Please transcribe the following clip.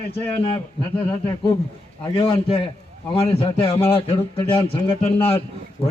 છે અને સાથે સાથે ખૂબ આગેવાન છે. અમારી સાથે અમારા ખેડૂત કલ્યાણ સંગઠનના.